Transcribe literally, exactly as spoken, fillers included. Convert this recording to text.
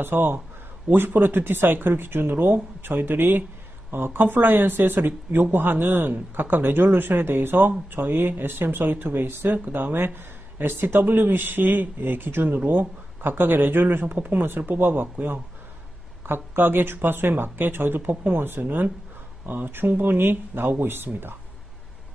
따라서 오십 퍼센트 duty cycle을 기준으로 저희들이 어, compliance에서 요구하는 각각 resolution에 대해서 저희 에스티엠 서티투 base, 그 다음에 STWBC 기준으로 각각의 resolution 퍼포먼스를 뽑아봤고요. 각각의 주파수에 맞게 저희들 퍼포먼스는 어, 충분히 나오고 있습니다.